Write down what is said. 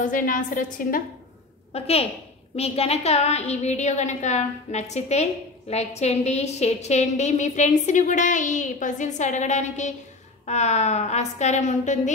1000 answer వచ్చిందా? Okay, మీకు గనక ఈ వీడియో గనక నచ్చితే లైక్ చేయండి, షేర్ చేయండి. మీ ఫ్రెండ్స్ని కూడా ఈ పజిల్స్ అడగడానికి ఆస్కారం ఉంటుంది.